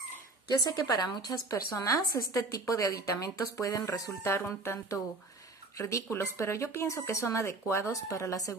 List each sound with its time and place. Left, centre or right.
0.5 s a woman's voice: left
4.2 s speech: left
5.8 s a woman's voice: left
6.0 s speech: left
7.9 s a woman's voice: left